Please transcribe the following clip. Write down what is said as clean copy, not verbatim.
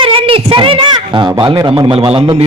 రండి, సరేనా? వాళ్ళనే రమ్మని, మళ్ళీ వాళ్ళందరినీ.